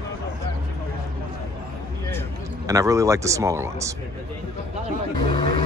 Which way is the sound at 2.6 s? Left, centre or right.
Centre.